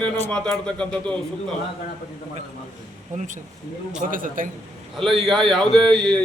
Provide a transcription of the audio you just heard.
ಏನೋ ಮಾತಾಡ್ತಕ್ಕಂಥದ್ದು ಸೂಕ್ತ ಅಲ್ಲ. ಒಂದು ನಿಮಿಷ. Okay sir, thank you. ಅಲ್ಲ, ಈಗ ಯಾವುದೇ.